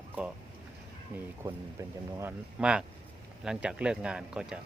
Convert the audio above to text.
ก็ มีคนเป็นจำนวนมาก หลังจากเลิกงานก็จะ